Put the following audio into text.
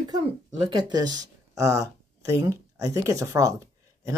You come look at this thing. I think it's a frog. And